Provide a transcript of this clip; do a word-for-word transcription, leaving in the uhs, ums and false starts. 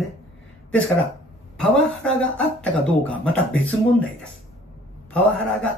ですから、パワハラがあったかどうかはまた別問題です。パワハラが